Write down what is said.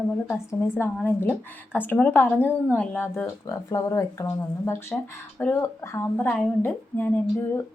നമ്മൾ കസ്റ്റമൈസ്ഡ് ആണെങ്കിലും കസ്റ്റമർ പറഞ്ഞതൊന്നുമല്ല അത് ഫ്ലവർ വെക്കണമെന്നൊന്നും. പക്ഷേ ഒരു ഹാമ്പർ ആയതുകൊണ്ട് ഞാൻ എന്റെ ഒരു.